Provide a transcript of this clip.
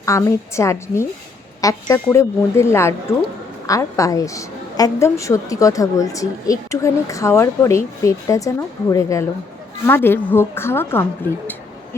আমের চাটনি, একটা করে বোঁদের লাড্ডু আর পায়েস। একদম সত্যি কথা বলছি, একটুখানি খাওয়ার পরেই পেটটা যেন ভরে গেল। আমাদের ভোগ খাওয়া কমপ্লিট।